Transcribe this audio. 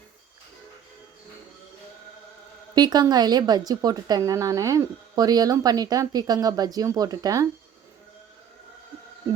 பீக்கங்காயிலே பஜ்ஜி போட்டுட்டேங்க. நான் பொரியலும் பண்ணிட்டேன், பீக்கங்காய் பஜ்ஜியும் போட்டுட்டேன்.